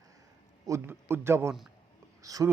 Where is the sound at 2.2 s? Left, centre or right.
Right.